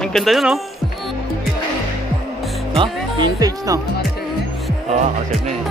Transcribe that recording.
Ang ganda yun, no? No? Vintage, no? Oo, naka-reserve na yun.